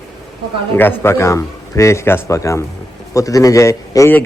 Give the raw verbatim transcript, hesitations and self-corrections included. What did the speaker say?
গাছ পাকা আম, ফ্রেশ গাছ পাকা আম। প্রতিদিনই যে এই যে।